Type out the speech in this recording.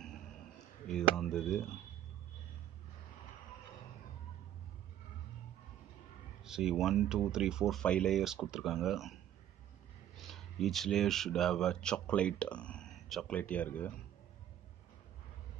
இதுதான் வந்தது. See, 1 2 3 4 5 layers கொடுத்துருக்காங்க. Each layer should have a chocolate, சாக்லேட்டியாக இருக்குது.